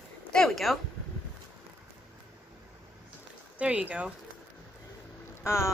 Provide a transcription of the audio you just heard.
There we go. There you go.